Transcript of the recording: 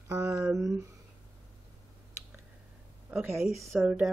Okay, so there